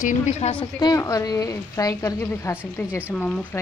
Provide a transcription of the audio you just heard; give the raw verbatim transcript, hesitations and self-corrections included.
Steam भी खा सकते हैं और ये फ्राई करके भी खा सकते हैं, जैसे मोमो फ्राई।